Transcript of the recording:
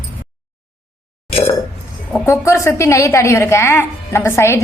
Cooker சுற்றி நெய் தடவி இருக்கேன். நம்ம சைடு.